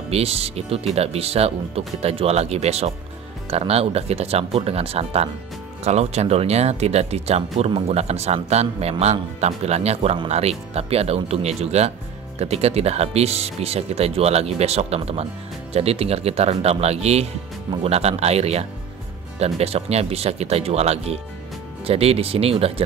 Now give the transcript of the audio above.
Habis itu tidak bisa untuk kita jual lagi besok karena udah kita campur dengan santan. Kalau cendolnya tidak dicampur menggunakan santan, memang tampilannya kurang menarik, tapi ada untungnya juga ketika tidak habis bisa kita jual lagi besok teman-teman. Jadi tinggal kita rendam lagi menggunakan air ya, dan besoknya bisa kita jual lagi. Jadi di sini udah jelas.